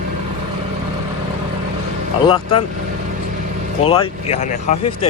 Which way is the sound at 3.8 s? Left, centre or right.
Centre.